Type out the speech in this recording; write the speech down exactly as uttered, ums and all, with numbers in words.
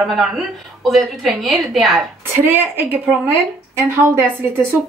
Med Arnen. Og det du trenger, det er tre eggeplommer, en halv desiliter sukker,